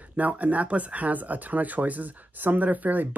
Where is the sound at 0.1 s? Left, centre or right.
Right.